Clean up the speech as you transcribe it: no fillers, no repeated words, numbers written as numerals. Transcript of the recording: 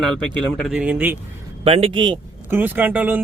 40 kilometre తిరిగింది. బండికి cruise control ఉంది.